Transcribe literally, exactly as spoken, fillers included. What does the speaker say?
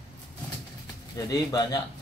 Jadi banyak.